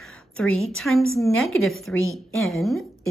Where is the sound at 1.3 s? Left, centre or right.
Left.